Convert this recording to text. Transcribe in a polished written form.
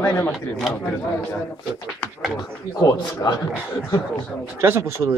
Ne, nema tri, malo tri. Kocka. Čaj sam posudu.